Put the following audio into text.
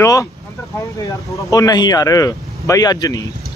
अंदर खाओगे यार थोड़ा। ओ नहीं यार भाई, अज नहीं।